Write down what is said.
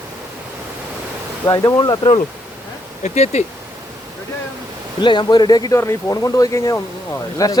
അതിന്റെ മുകളിൽ അത്രേ ഉള്ളൂ. എത്തി എത്തി. ഇല്ല, ഞാൻ പോയി റെഡിയാക്കിയിട്ട് പറഞ്ഞു. ഈ ഫോൺ കൊണ്ട് പോയി കഴിഞ്ഞാൽ.